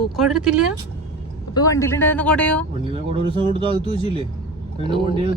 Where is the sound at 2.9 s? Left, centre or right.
Centre.